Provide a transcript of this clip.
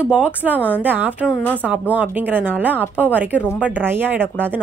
பாக்ஸில் அவன் வந்து ஆஃப்டர்நூன் தான் சாப்பிடுவான் அப்படிங்கிறதுனால அப்போ வரைக்கும் ரொம்ப ட்ரை ஆகிடக்கூடாது.